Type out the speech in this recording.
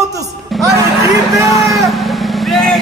A equipe!